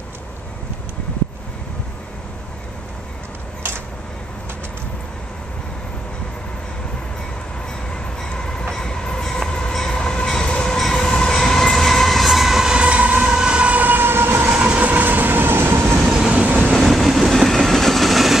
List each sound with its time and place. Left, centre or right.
7.9 s train: centre
12.7 s train: right
14.5 s train: right
16.1 s train: centre
16.7 s train: centre